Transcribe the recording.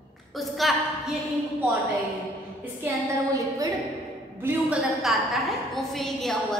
उसका ये ink pot है, ये इसके अंदर वो liquid blue colour का आता है, वो फिल किया हुआ।